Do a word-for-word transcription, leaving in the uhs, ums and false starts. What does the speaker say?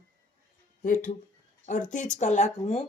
હેઠું. અડધી જ કલાક હું.